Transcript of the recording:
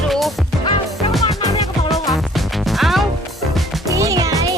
ดู อ้าวแล้ววันมาเรียกกระเป๋าลงเหรอ เอ้า นี่ไง